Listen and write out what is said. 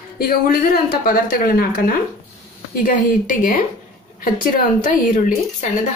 ಈಗ ಉಳಿದಿರೋಂಥ ಪದಾರ್ಥಗಳನ್ನ ಹಾಕೋಣ. ಈಗ ಹಿಟ್ಟಿಗೆ ಹಚ್ಚಿರೋಂಥ ಈರುಳ್ಳಿ ಸಣ್ಣದ.